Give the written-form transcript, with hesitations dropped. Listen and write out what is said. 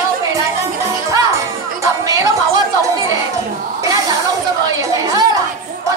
来，啊，逐暝拢嘛我装的咧，明仔载拢做无闲的，好啦。我。